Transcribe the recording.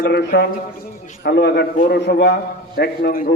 Federation, Haluaghat পৌরসভা ১ নং।